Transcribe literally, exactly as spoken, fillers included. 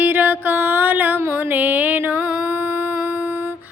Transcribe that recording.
చిరకాలము నేను.